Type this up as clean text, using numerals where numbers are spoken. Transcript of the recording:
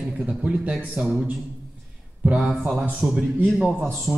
Da Politec Saúde para falar sobre inovações.